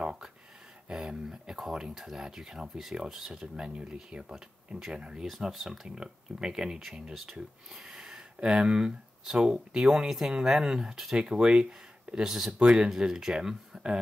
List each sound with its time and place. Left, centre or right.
0.0 s a sound: centre
0.8 s speech: centre
5.2 s speech: centre